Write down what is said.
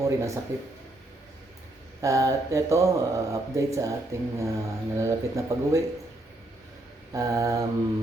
Uri ng sakit. At ito, update sa ating nalalapit na pag-uwi.